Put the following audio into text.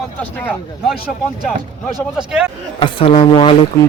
50 টাকা, 950, 950 কে? আসসালামু আলাইকুম।